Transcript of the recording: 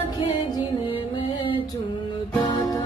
आंखें जिन्हें मैं चूमता था।